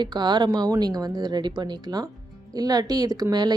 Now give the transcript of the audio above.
காரமாகவும் நீங்கள் வந்து ரெடி பண்ணிக்கலாம். இல்லாட்டி இதுக்கு மேலே.